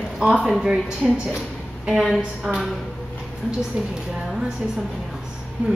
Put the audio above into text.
Often very tinted. And I'm just thinking, did I want to say something else?